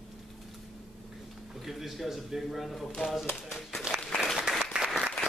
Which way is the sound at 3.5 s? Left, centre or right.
Centre.